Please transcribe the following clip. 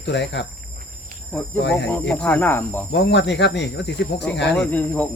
ตัวไหนครับ 16มาผ่านมาบ่ บ่งวดนี้ครับนี่วันที่16 สิงหานี่ 16